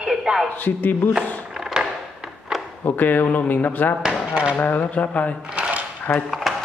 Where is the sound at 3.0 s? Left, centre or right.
Left.